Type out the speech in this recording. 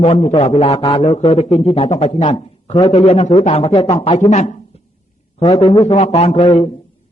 มนต์อยู่ตลอดเวลาการเลยเคยไปกินที่ไหนต้องไปที่นั่น เคยไปเรียนหนังสือต่างประเทศต้องไปที่นั่น เคยเป็นวิศวกรเคย